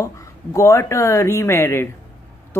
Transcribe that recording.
Got remarried.